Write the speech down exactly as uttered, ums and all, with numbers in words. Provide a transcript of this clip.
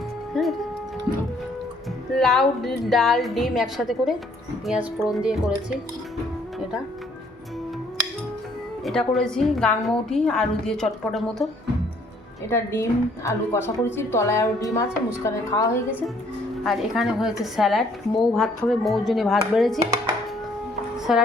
হ্যাঁ, লাউ ডাল ডিম একসাথে করে পেঁয়াজ ফোড়ন দিয়ে করেছি। এটা এটা করেছি গাংমৌটি আলু দিয়ে চটপটের মতো। এটা ডিম আলু কষা করেছি, তলায় আরও ডিম আছে, মুস্কানের খাওয়া হয়ে গেছে। আর এখানে হয়েছে স্যালাড, মৌ ভাত খাবে, মৌর জন্য ভাত বেড়েছি, স্যালাড।